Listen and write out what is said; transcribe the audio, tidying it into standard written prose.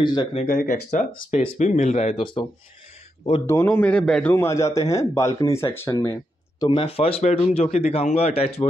रखने का एक एक्स्ट्रा स्पेस भी मिल रहा है दोस्तों। और दोनों मेरे बेडरूम आ जाते हैं बालकनी सेक्शन में। तो मैं फर्स्ट बेडरूम जो कि दिखाऊंगा अटैच।